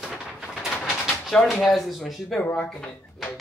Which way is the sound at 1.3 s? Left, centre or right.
Centre.